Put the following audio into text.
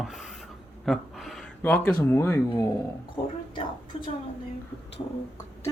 야, 이거 아껴서 뭐해 이거. 걸을 때 아프잖아, 내일부터. 그때.